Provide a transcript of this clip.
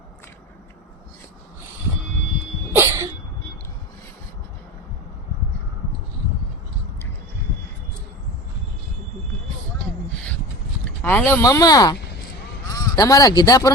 હાલો મામા, તમારા કીધા.